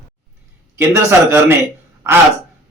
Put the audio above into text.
केंद्र सरकारने आज